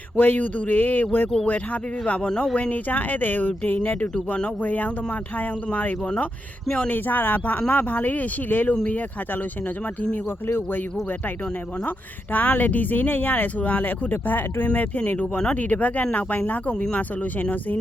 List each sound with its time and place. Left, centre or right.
0.2 s speech: left
2.2 s speech: centre
2.6 s speech: left
6.7 s speech: left
6.9 s speech: left
11.9 s speech: left